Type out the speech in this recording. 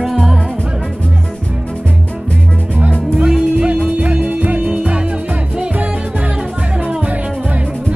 Eyes. We forget about our sorrow.